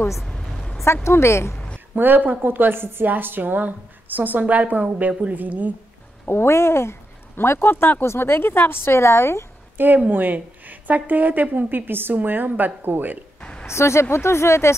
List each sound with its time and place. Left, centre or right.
0.2 s a sound: centre
1.0 s a woman's voice: left
2.0 s speech: right
6.2 s a woman's voice: left
9.8 s speech: right
13.4 s a sound: left
13.7 s a woman's voice: left